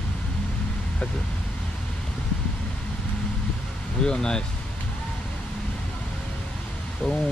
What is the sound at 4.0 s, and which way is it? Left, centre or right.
Speech, centre.